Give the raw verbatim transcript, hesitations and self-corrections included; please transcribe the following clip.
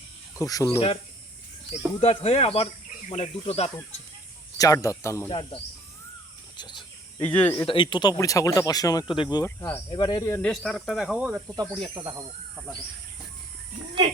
খুব সুন্দর। এটার এই দু দাঁত হয়ে আবার মানে দুটো দাঁত উঠছে। চার দাঁত তার মানে। চার দাঁত। আচ্ছা আচ্ছা। এই যে এটা, এই তোতাপুরি ছাগলটা পাশে আমরা একটু দেখবো এবার। হ্যাঁ, এবার এর নেক্সট আর একটা দেখাবো, এবার তোতাপুরি একটা দেখাবো আপনাদের।